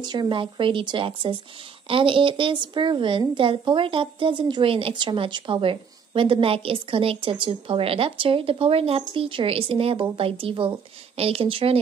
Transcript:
Your Mac ready to access, and it is proven that PowerNap doesn't drain extra much power. When the Mac is connected to power adapter, the PowerNap feature is enabled by default, and you can turn